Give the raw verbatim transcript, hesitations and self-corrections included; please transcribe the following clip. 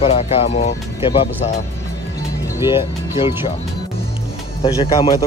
Vypadá, kámo, kebab za dvě kilča. Takže, kámo, je to.